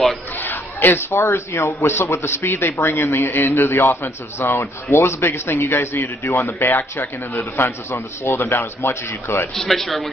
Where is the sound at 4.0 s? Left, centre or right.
Left.